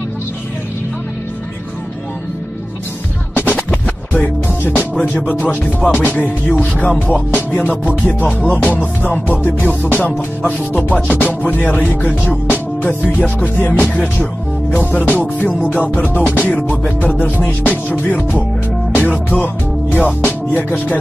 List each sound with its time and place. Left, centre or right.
3.5 s music: left
14.9 s music: left
16.3 s music: left